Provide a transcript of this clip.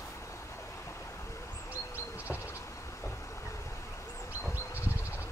(no speech)